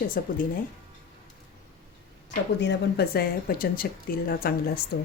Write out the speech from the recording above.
असा पुदिना आहे. असा पुदिना पण पचनशक्तीला चांगला असतो.